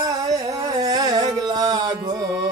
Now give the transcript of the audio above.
একলা।